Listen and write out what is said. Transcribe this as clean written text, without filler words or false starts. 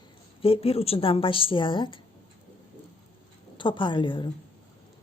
Ve bir ucundan başlayarak toparlıyorum.